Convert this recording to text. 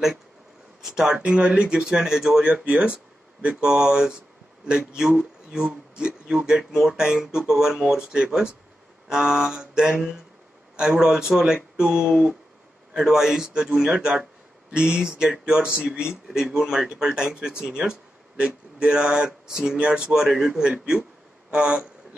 Like starting early gives you an edge over your peers, because like you get more time to cover more syllabus. Then I would also like to advise the junior that please get your CV reviewed multiple times with seniors. Like there are seniors who are ready to help you.